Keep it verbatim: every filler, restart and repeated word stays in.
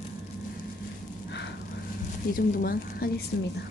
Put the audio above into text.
이 정도만 하겠습니다.